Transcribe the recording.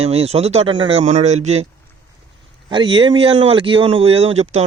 సొంత తోట అంటాడు కదా మనోడు హెల్ప్ చేయి. అరే ఏమి ఇవ్వాలని వాళ్ళకి ఇవ్వ, నువ్వు ఏదో చెప్తా.